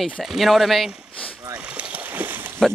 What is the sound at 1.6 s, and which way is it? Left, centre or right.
Boat, right.